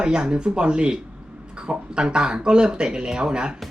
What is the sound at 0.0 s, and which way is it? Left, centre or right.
Speech, right.